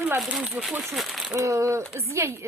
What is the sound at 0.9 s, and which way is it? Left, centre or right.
Crumpling, centre.